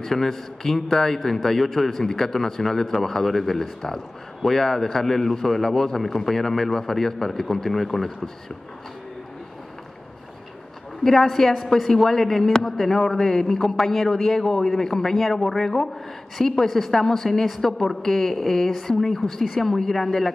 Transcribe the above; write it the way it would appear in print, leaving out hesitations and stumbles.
Secciones quinta y 38 del Sindicato Nacional de Trabajadores del Estado. Voy a dejarle el uso de la voz a mi compañera Melba Farías para que continúe con la exposición. Gracias, pues igual en el mismo tenor de mi compañero Diego y de mi compañero Borrego, sí, pues estamos en esto porque es una injusticia muy grande la